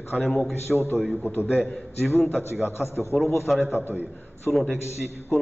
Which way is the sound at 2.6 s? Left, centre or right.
Left.